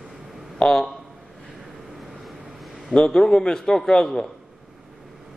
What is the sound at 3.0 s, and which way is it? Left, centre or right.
A man's voice, centre.